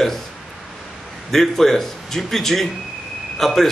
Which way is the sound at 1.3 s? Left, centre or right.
Centre.